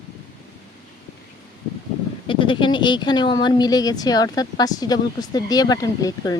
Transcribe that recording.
এতে দেখেন এইখানেও আমার মিলে গেছে, অর্থাৎ 5টি ডাবল ক্রোশেট দিয়ে বাটন প্লেট করে।